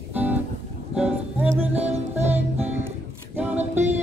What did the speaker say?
'Cause every little thing gonna be.